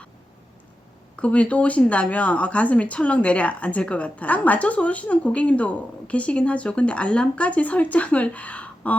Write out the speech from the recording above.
그분이 또 오신다면 가슴이 철렁 내려앉을 것 같아요. 딱 맞춰서 오시는 고객님도 계시긴 하죠. 근데 알람까지 설정을